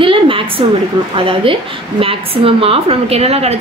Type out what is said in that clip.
இதில் மேக்ஸிமம் எடுக்கணும். அதாவது மேக்ஸிமம் ஆஃப் நமக்கு என்னெல்லாம்.